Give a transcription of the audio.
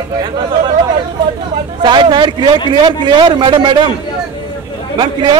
Side side, clear clear clear, madam madam ma'am clear.